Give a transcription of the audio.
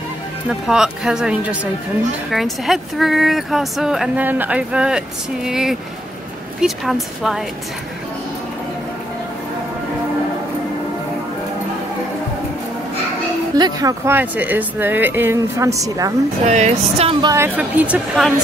The park has only just opened. We're going to head through the castle and then over to Peter Pan's Flight. Look how quiet it is though in Fantasyland. So stand by for Peter Pan's